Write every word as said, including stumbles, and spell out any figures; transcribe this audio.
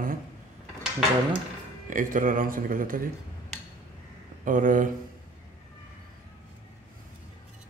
है निकालना, इस तरह आराम से निकल जाता है जी। और।